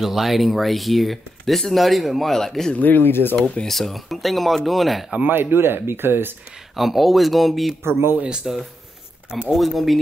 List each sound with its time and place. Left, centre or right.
0.0 s speech: centre
2.3 s speech: centre
2.8 s speech: left
3.6 s speech: centre
5.3 s speech: right
6.7 s speech: centre
7.8 s speech: right
8.5 s speech: centre